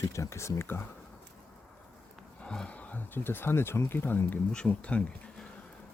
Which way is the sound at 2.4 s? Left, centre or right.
Centre.